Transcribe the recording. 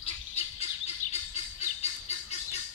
(no speech)